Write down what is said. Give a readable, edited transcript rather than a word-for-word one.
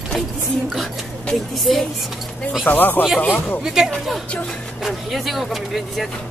25, 26, Hasta abajo, hasta abajo. ¿Qué? 8. Espérame, yo sigo con mi 27.